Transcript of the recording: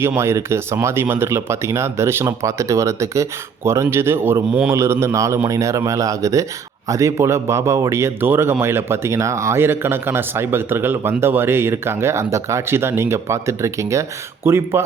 அதிகமாக இருக்குது. சமாதி மந்திரில் பார்த்தீங்கன்னா தரிசனம் பார்த்துட்டு வரத்துக்கு குறைஞ்சது ஒரு 3லிருந்து 4 மணி நேரம் மேலே ஆகுது. அதே போல் பாபாவுடைய தோரகமாயில் பார்த்தீங்கன்னா ஆயிரக்கணக்கான சாய் பக்தர்கள் வந்தவாறே இருக்காங்க. அந்த காட்சி தான் நீங்கள் பார்த்துட்ருக்கீங்க. குறிப்பாக